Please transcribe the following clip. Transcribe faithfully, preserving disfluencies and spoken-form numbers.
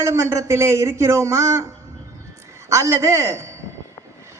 பாராளுமன்றத்திலே இருக்கிறோமா அல்லது?